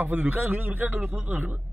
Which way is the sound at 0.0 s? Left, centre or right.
Right.